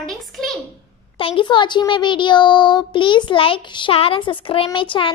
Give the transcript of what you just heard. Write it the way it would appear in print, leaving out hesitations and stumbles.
Clean. Thank you for watching my video. Please like, share and subscribe my channel.